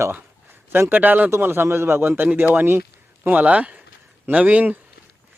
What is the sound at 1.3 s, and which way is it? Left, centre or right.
Speech, right.